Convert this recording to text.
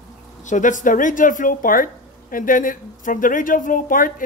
So that's the radial flow part. And then from the radial flow part,